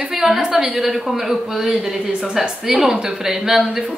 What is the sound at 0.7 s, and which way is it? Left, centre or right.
Speech, centre.